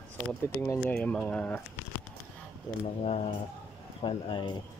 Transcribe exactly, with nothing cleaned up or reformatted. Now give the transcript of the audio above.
So kung titingnan nyo yung mga yung mga fan ay.